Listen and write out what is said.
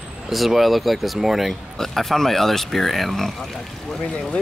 This is what I look like this morning. I found my other spirit animal.